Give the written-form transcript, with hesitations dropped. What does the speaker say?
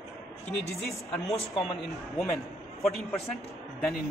Kidney disease are most common in women, 14%, than in